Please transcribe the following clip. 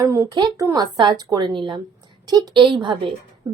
মুখে একটু মাসাজ করে নিলাম, ঠিক এইভাবে।